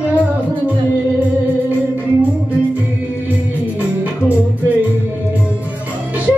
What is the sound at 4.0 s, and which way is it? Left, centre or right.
Music, right.